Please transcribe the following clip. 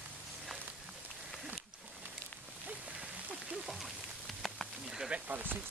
Hey, what you fine? You need to go back by the.